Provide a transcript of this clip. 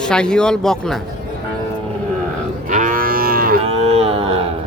শাহিওয়াল বকনা।